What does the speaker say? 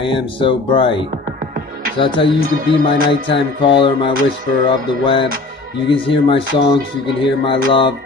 I am so bright. So I tell you, you can be my nighttime caller, my whisperer of the web. You can hear my songs, you can hear my love.